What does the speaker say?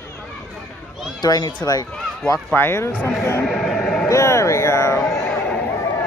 Do I need to like walk by it or something? There we go.